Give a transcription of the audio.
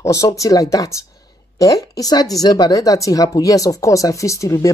or something like that. Eh? Inside December, then that thing happened. Yes, of course, I feel still remember.